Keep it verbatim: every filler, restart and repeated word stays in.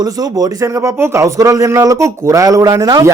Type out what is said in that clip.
పులుసు, బోటి శనగపప్పు, కౌసుకూరలు తిన్న వాళ్ళకు కూరగాయలు కూడా వండినాం.